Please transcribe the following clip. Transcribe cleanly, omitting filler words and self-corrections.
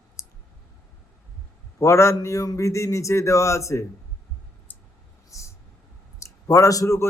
পড়ার নিয়ম বিধি নিচে দেওয়া আছে। পড়া শুরু।